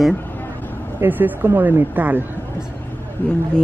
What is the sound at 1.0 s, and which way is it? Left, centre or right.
A woman's voice, right.